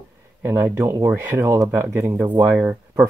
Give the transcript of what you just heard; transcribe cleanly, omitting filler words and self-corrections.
And I don't worry at all about getting the wire perfect.